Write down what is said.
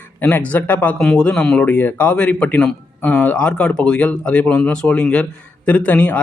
ஏன்னா எக்ஸாக்டாக பார்க்கும்போது நம்மளுடைய காவேரிப்பட்டினம், ஆற்காடு பகுதிகள், அதே போல் வந்து சோளிங்கர், திருத்தணி,